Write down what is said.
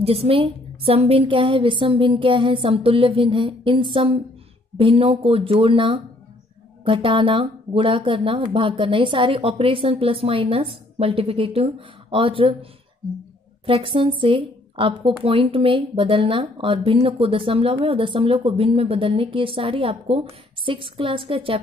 जिसमें समभिन्न क्या है, विषम भिन्न क्या है, समतुल्य भिन्न है, इन सम भिन्नों को जोड़ना, घटाना, गुणा करना और भाग करना, ये सारे operation plus minus multiplicative और फ्रैक्शन से आपको पॉइंट में बदलना और भिन्न को दशमलव में और दशमलव को भिन्न में बदलने की ये सारी आपको 6 क्लास का चैप्टर।